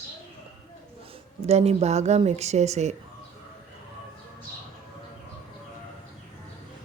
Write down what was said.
దాన్ని బాగా మిక్స్ చేసి.